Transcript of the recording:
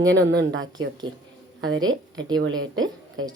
ഇങ്ങനെ ഒന്ന് ഉണ്ടാക്കി നോക്കി, അവർ അടിപൊളിയായിട്ട് കഴിച്ചു.